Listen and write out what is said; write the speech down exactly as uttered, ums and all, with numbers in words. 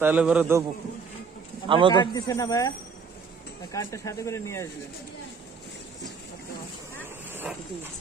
তাহলে পরে তো আমরা তো কার্ড দিছে না ভাইয়া, কার্ডটা সাথে করে নিয়ে আসবেন।